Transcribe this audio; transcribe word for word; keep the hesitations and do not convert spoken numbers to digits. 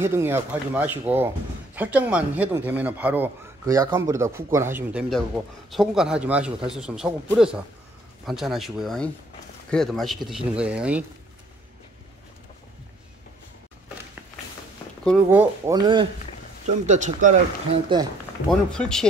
해동해갖고 하지 마시고 살짝만 해동되면은 바로 그 약한 불에다 굽거나 하시면 됩니다. 그리고 소금간 하지 마시고 될 수 있으면 소금 뿌려서 반찬 하시고요. 그래야 더 맛있게 드시는 거예요. 그리고 오늘 좀 이따 젓가락 할 때 오늘 풀치.